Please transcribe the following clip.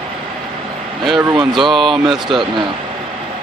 Everyone's all messed up now.